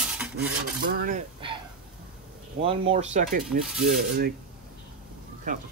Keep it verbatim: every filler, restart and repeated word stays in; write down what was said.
We're gonna burn it. One more second and it's good. I think I'll count to